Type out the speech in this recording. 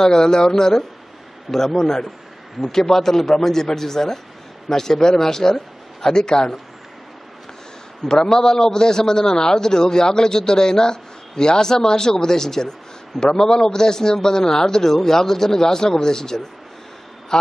కదా, ఎవరున్నారు? బ్రహ్మ ఉన్నాడు. ముఖ్య పాత్రలు బ్రహ్మని చెప్పాడు చూసారా, నాకు చెప్పారు మాస్టర్ గారు, అది కారణం. బ్రహ్మబలం ఉపదేశం పొందిన నారదుడు వ్యాకుల చిత్తుడైన వ్యాస మహర్షికి ఉపదేశించాను. బ్రహ్మబలం ఉపదేశం పొందిన నారదుడు వ్యాకుల వ్యాసులకు ఉపదేశించాను.